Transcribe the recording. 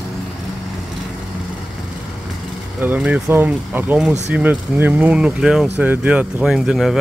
Edhe me i thonë, a ka mundësi me të nimu nuk lejon se e di atë rendin e.